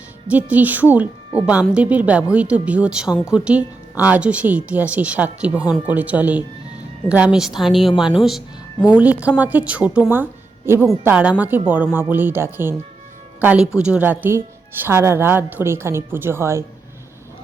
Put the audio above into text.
যে ত্রিশূল ও বামদেবের ব্যবহৃত বৃহৎ শঙ্খটি আজও সেই ইতিহাসের সাক্ষী বহন করে চলে। গ্রামের স্থানীয় মানুষ মৌলেখা মাকে ছোটো মা এবং তারা মাকে বড় মা বলেই ডাকেন। কালী পুজোর রাতে সারা রাত ধরে এখানে পুজো হয়।